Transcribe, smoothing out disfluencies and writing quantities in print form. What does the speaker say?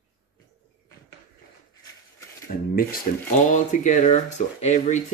And mix them all together so everything.